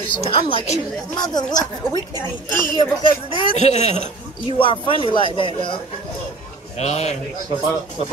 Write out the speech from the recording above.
I'm like, you mother lover, we can't eat here because of this. You are funny like that, though.